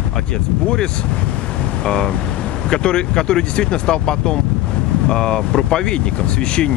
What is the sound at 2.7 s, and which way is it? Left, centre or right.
Speech, left.